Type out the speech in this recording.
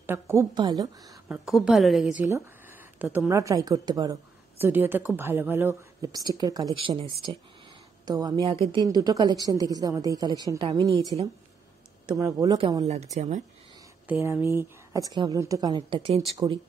খুব ভালো, আমার খুব ভালো লেগেছিলো। তো তোমরাও ট্রাই করতে পারো। জুডিওতে খুব ভালো ভালো লিপস্টিকের কালেকশন এসছে। তো আমি আগের দিন দুটো কালেকশন দেখেছি, আমাদের এই কালেকশনটা আমি নিয়েছিলাম। তোমরা বলো কেমন লাগছে আমার। দেন আমি আজকে ভাবলাম একটু কালারটা চেঞ্জ করি।